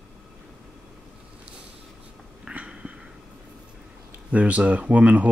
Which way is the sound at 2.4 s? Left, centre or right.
Right.